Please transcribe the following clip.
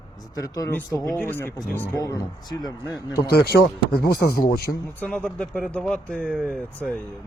За територію Місто Подільське, обслуговування по Подільський службовим цілям ми не маємо Тобто, якщо відбувся злочин, Ну це треба буде передавати цей.